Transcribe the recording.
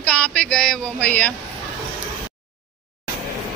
कहाँ पे गए वो भैया?